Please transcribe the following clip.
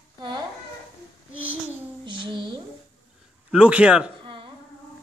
Ta. Jim. Look here. Ha.